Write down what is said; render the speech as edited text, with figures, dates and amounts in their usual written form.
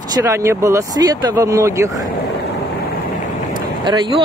Вчера не было света во многих районах.